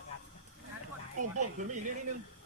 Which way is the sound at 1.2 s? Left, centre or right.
Right.